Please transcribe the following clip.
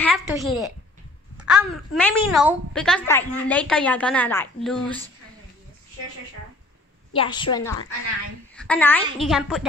Have to hit it. Maybe no, because like later you're gonna like lose. Sure. Yeah, sure not. A 9. A 9, you can put.